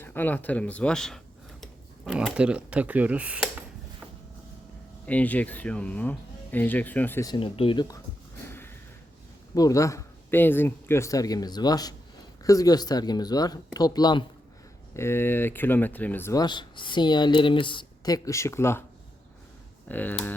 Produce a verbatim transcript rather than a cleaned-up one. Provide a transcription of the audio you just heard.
Anahtarımız var. Anahtarı takıyoruz. Enjeksiyonlu. Enjeksiyon sesini duyduk. Burada benzin göstergemiz var. Hız göstergemiz var. Toplam e, kilometremiz var. Sinyallerimiz tek ışıkla e,